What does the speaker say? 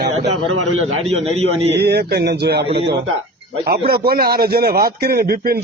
હતા ભરવાડ ઓલો ઝાડિયો નરિયો ની. એ કઈ ન જોઈએ આપણે તો. આપણે કોને હારે જેને વાત કરીને બિપિન.